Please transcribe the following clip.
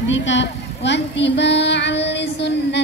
Rabbika wattiba'an li.